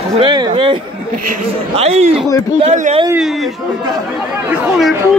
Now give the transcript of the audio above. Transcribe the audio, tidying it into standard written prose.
Ven, ven. Ahí, hijo de puta. Dale ahí. Hijo de puta.